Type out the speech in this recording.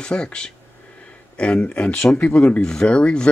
Effects. And some people are going to be very,